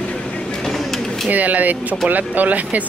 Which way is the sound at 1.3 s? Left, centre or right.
Right.